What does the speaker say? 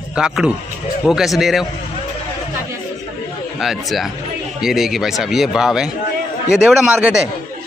काकड़ू वो कैसे दे रहे हो? अच्छा, ये देखिए भाई साहब, ये भाव है। ये देवड़ा मार्केट है।